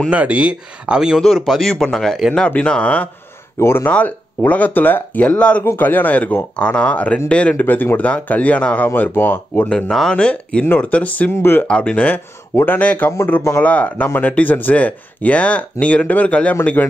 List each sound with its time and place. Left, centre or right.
0.1 s a man's voice: centre
2.3 s speech: centre
3.5 s speech: left
3.9 s speech: left
5.6 s speech: left
8.8 s speech: left
9.7 s speech: centre
11.3 s speech: left
11.6 s speech: centre